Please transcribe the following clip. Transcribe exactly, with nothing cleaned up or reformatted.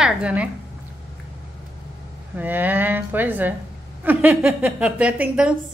Larga, né? É, pois é. Até tem dancinha.